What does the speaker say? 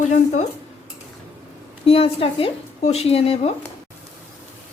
পর্যন্ত পেঁয়াজটাকে কষিয়ে নেব।